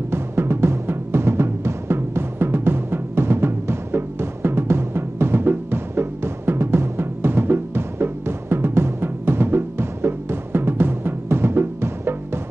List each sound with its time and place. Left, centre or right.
0.1 s timpani: right